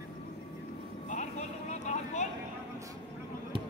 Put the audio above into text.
बाहर खोल, बाहर खोल।